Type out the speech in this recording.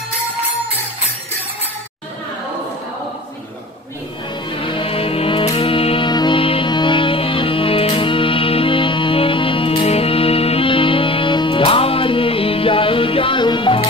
Radhe Jaya Jaya.